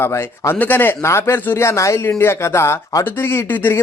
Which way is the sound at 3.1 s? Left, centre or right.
Left.